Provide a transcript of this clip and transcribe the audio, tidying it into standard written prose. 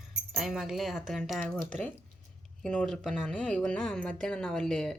Time ಆಗಲೇ 10 ಗಂಟೆ ಆಗಿ ಹೋತ್ರಿ. ಈಗ ನೋಡ್ರಿಪ್ಪ, ನಾನು ಇವನ್ನ ಮಧ್ಯಾಹ್ನ ನಾವಲ್ಲಿ.